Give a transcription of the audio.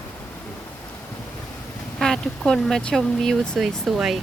พาทุกคนมาชมวิวสวยๆ